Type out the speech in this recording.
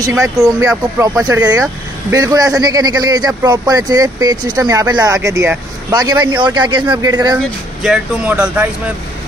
भाई क्रोम भी आपको प्रॉपर सेट करेगा, बिल्कुल ऐसा नहीं कि निकल गया, प्रॉपर अच्छे से पेज सिस्टम यहाँ पे लगा के दिया है। बाकी भाई और क्या क्या इसमें अपग्रेड करें? Z2 model था, इसमें।